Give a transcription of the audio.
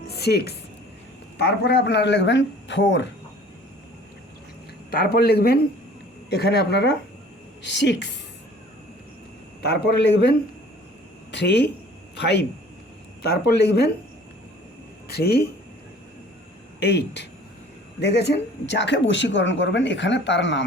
6, তারপরে আপনারা লিখবেন 4, তারপর লিখবেন এখানে আপনারা 6, তারপরে লিখবেন 3 5, তারপর লিখবেন 3 8। দেখেছেন, যাকে বশীকরণ করবেন এখানে তার নাম।